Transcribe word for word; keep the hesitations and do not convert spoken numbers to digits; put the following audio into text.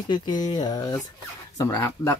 គឺគេសម្រាប់ដឹក។